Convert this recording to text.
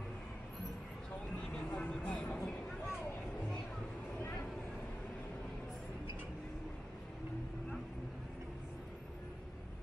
从里面开始卖，然后。